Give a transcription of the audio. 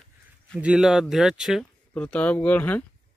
जिला अध्यक्ष प्रतापगढ़ हैं।